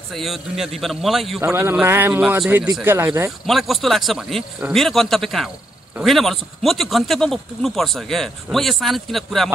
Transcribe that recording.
यो दुनियाँ दिवाना मलाई यो तपाईँलाई माया मोहदेखि दिक्क लाग्छ है? मलाई कस्तो लाग्छ भने मेरो गन्तव्य कहाँ हो होइन भन्नुहोस्, म त्यो गन्तव्यमा पुग्नुपर्छ क्या। म यो सानोतिनो कुरामा।